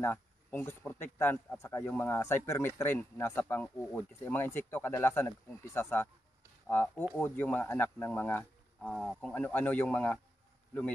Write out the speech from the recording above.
Na fungus protectant at saka yung mga cypermethrin na sa pang-uod. Kasi yung mga insekto kadalasan nag-umpisa sa uod, yung mga anak ng mga kung ano-ano yung mga.